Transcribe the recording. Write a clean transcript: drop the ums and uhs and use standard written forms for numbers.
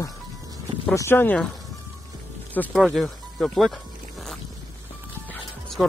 Прощання. Це справді гаплик. Скоро.